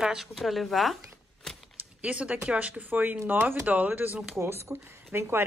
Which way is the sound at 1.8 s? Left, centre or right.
Right.